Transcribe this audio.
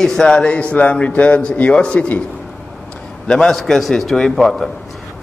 Isa alayhi salam returns, your city, Damascus, is too important.